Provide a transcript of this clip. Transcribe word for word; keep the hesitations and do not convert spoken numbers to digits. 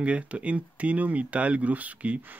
तो इन तीनों methyl groups की।